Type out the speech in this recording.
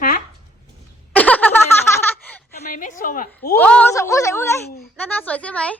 ฮะ ทำไมไม่ชมอ่ะ โอ้ ชมอู้ใส่อู้เลย หน้าสวยใช่ไหม